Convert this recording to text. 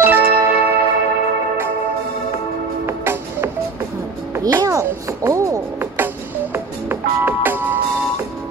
Yes. Oh.